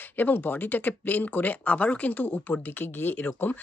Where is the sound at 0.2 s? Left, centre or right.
Left.